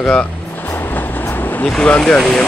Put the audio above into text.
が肉眼では見え